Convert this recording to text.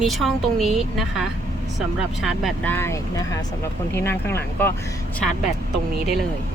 มีช่องตรงนี้นะคะสำหรับชาร์จแบตได้นะคะสำหรับคนที่นั่งข้างหลังก็ชาร์จแบตตรงนี้ได้เลย